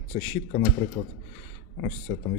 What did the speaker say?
Це щітка, наприклад. Ось це там.